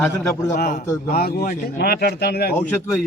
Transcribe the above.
శాసనసభ్యుడిగా ప్రభుత్వ మాట్లాడతాను. భవిష్యత్తులో.